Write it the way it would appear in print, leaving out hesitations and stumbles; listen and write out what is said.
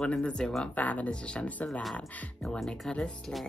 One in the 015 and is just trying to survive. The one they call a slut.